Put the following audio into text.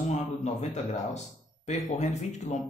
Um ângulo de 90 graus, percorrendo 20 km.